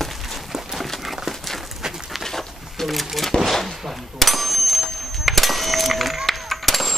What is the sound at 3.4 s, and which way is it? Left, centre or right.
Gunshot, centre.